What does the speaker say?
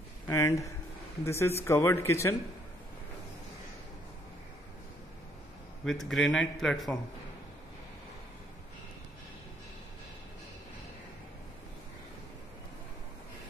And this is covered kitchen with granite platform.